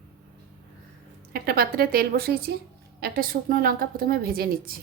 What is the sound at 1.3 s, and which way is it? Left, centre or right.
A woman's voice, right.